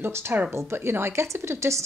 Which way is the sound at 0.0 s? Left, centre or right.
Right.